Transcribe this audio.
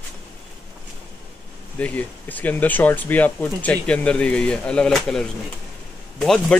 देखिए इसके अंदर शॉर्ट्स भी आपको चेक के अंदर दी गई है, अलग अलग कलर्स में। बहुत बड़ी।